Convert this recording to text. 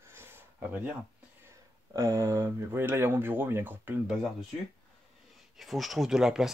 À vrai dire. Mais vous voyez, là, il y a mon bureau, mais il y a encore plein de bazar dessus. Il faut que je trouve de la place.